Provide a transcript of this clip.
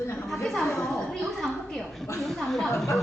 밖에서 안 보고 우리 여기서 안 볼게요. 우리 여기서 안 봐.